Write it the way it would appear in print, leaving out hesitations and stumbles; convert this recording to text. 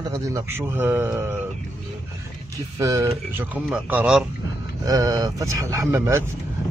اللي غادي نناقشوه كيف جاكم قرار فتح الحمامات.